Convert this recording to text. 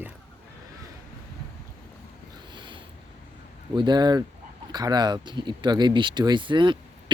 Weather খারাপ, একটু আগেই বৃষ্টি হয়েছে।